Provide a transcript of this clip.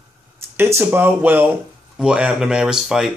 It's about, well, will Abner Mares fight